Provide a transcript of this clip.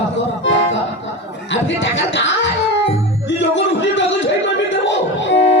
টাকা, টাকা, আপনি টাকার গাছ যখন খুশি তখন সেই আমি দেবো।